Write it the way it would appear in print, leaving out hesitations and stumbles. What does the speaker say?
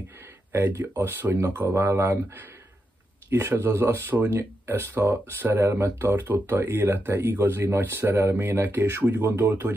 egy asszonynak a vállán, és ez az asszony ezt a szerelmet tartotta élete igazi nagy szerelmének, és úgy gondolta, hogy